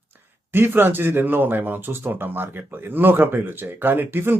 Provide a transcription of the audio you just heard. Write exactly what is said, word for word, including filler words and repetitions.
Tea ఫ్రాంచైజీలు ఎన్నో ఉన్నాయి, మనం చూస్తూ ఉంటాం మార్కెట్లో ఎన్నో కంపెనీలు వచ్చాయి. కానీ టిఫిన్.